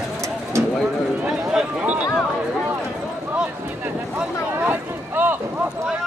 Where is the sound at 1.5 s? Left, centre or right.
Centre.